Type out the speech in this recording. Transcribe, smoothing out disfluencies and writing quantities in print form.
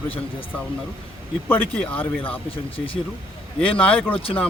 Operation చేస్తూ ఉన్నారు. ఇప్పటికీ 6000 ఆపరేషన్ చేసిర్రు. ఏ నాయకుడు వచ్చినా.